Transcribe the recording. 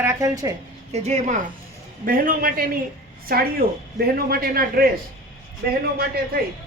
રાખેલ છે કે જેમાં બહેનો માટેની સાડીઓ, બહેનો માટેના ડ્રેસ, બહેનો માટે થઈ.